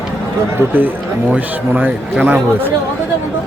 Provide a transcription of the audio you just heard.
দুটি মহিষ মনে হয় কেনা হয়েছে।